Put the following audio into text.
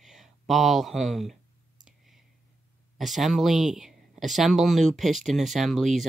Ball hone. Assemble new piston assemblies.